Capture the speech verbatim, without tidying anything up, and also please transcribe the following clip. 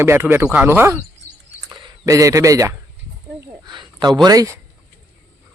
બેઠું બેઠું ખાવાનું. હા, બે જા, હેઠે બે જા. તો ઊભો રહી.